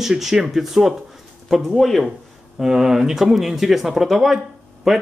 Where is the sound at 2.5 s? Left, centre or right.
Centre.